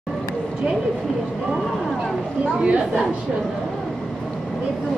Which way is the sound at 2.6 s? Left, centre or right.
Right.